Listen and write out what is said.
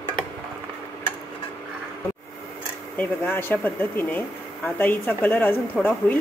हे बघा अशा पद्धतीने आता हिचा कलर अजून थोडा होईल.